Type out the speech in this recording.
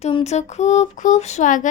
तुमचं खूप खूप स्वागत.